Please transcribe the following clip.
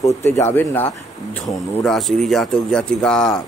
করতে যাবেন না ধনু রাশির জাতক জাতিকা।